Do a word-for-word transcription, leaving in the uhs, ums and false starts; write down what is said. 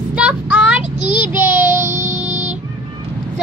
Stuff on eBay.